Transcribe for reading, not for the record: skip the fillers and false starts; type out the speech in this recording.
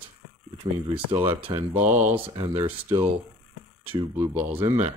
which means we still have 10 balls and there's still 2 blue balls in there.